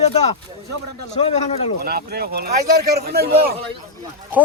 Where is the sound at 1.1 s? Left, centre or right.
Centre.